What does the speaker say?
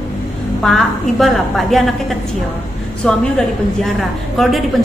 Pak, iba lah Pak, dia anaknya kecil, suaminya udah di penjara. Kalau dia di penjara.